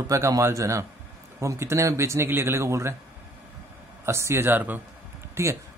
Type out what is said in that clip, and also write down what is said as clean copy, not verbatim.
रुपये का माल जो है ना वो हम कितने में बेचने के लिए अगले को बोल रहे हैं, 80,000 रुपये, ठीक है।